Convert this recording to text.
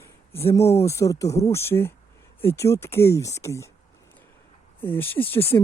Зимового сорту груші Етюд Київський. 6 чи 7.